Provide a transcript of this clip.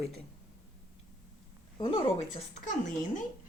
Воно робиться з тканини.